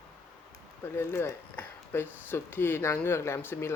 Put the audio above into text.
ไปเรื่อยๆ ไปสุดที่นางเงือกแหลมสมิหลา